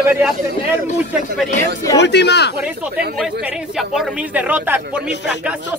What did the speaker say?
Deberías tener mucha experiencia. ¡Última! Por eso tengo experiencia, por mis derrotas, por mis fracasos.